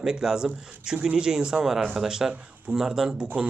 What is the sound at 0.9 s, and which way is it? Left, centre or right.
Speech, right.